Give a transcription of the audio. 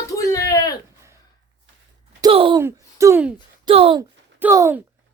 Toilet. 동, 동, 동, 동.